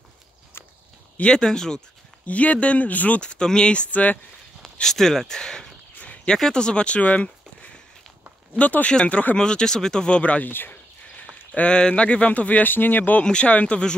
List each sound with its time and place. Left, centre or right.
1.2 s speech: left
2.2 s speech: left
3.2 s speech: left
4.8 s speech: centre
7.0 s a sound: left
8.5 s speech: left
9.4 s speech: centre
10.0 s speech: left
10.4 s speech: left
11.5 s speech: left
12.6 s speech: left
13.2 s speech: left